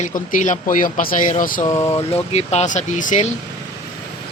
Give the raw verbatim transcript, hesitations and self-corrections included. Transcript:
Kunti lang po yung pasahero, so lugi pa sa diesel.